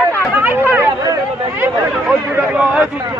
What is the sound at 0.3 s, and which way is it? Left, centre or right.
Chatter, right.